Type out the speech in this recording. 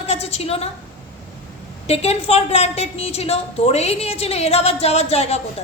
কাছে ছিল না, taken for granted নিয়েছিল, ধরেই নিয়েছিল এর আবার যাওয়ার জায়গা কোথায়।